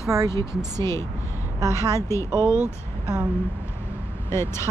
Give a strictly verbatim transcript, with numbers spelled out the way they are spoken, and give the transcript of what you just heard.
Far as you can see, uh, had the old um, the